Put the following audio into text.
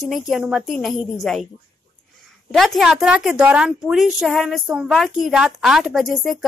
की अनुमति नहीं दी जाएगी। रथ यात्रा के दौरान पुरी शहर में सोमवार की रात 8 बजे से।